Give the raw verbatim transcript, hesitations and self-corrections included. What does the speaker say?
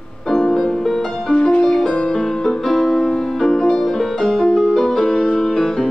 (no speech)